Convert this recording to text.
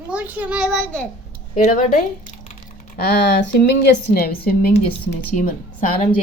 మూడు చీమలు పడ్డాయి. ఏడబడ్డాయి? స్విమ్మింగ్ చేస్తున్నాయి అవి, స్విమ్మింగ్ చేస్తున్నాయి చీమలు. స్నానం.